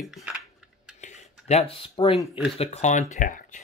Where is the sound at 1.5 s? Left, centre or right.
Left.